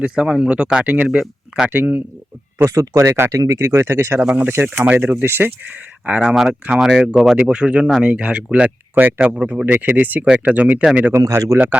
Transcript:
ইসলাম। আমি মূলত কাটিং প্রস্তুত করে কাটিং বিক্রি করে থাকি সারা বাংলাদেশের খামারিদের উদ্দেশ্যে। আর আমার খামারের গবাদি পশুর জন্য আমি ঘাসগুলা কয়েকটা রেখে দিচ্ছি, কয়েকটা জমিতে আমি এরকম ঘাসগুলা।